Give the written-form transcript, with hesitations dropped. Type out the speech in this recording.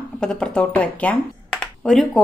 അപ്പോൾ ഇത് പുറത്തോട്ട് വയ്ക്കാം. ഒരു